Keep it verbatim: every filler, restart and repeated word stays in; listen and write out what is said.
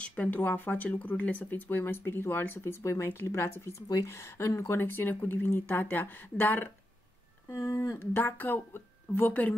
Pentru a face lucrurile să fiți voi mai spirituali, să fiți voi mai echilibrați, să fiți voi în conexiune cu divinitatea. Dar dacă vă permiteți